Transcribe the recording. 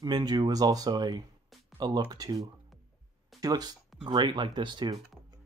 Minjoo was also a look too. She looks great like this too.